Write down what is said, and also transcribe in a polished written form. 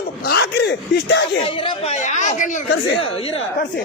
ಹಾಕ್ರಿ, ಇಷ್ಟೇ ಹಾಕಿ. ಕರ್ಸಿ ಕರ್ಸಿ.